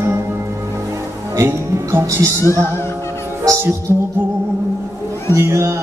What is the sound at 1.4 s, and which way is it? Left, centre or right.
Music, right.